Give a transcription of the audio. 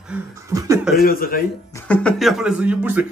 Придется ходить? Я, блядь, заебусь.